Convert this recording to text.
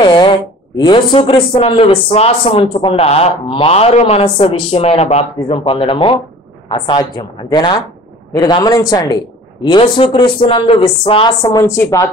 యేసుక్రీస్తునందు విశ్వాసం ఉంచకుండా మారు మనస్సు విషయమైన బాప్తిజం పొందడము అసాధ్యం, అంతేనా? మీరు గమనించండి, యేసుక్రీస్తునందు విశ్వాసం ఉంచి.